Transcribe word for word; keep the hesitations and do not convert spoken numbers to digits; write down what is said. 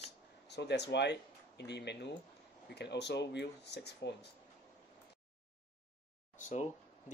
So that's why in the menu you can also view six phones. So.